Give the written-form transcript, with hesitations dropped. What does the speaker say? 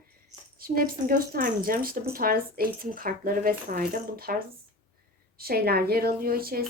Şimdi hepsini göstermeyeceğim. İşte bu tarz eğitim kartları vesaire, bu tarz şeyler yer alıyor içerisinde.